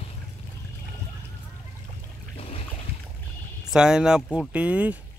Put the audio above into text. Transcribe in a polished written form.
China পুঁটি।